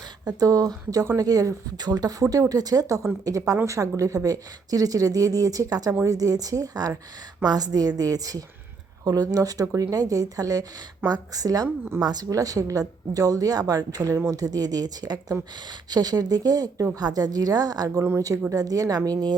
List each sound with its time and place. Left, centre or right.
0.3 s speech: right